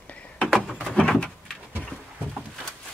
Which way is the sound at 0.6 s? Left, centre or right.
Centre.